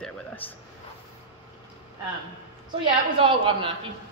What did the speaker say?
There with us. So yeah, it was all Wabanaki.